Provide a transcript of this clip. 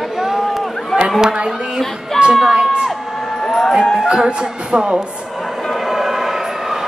And when I leave tonight and the curtain falls,